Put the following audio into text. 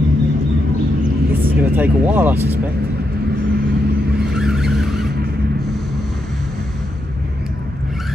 This is going to take a while, I suspect.